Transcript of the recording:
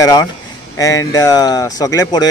Around and सगळे पळय.